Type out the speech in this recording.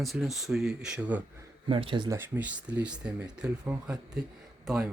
Mənzilin suyu, işığı, mərkəzləşmiş istilik sistemi, telefon xətti daimi.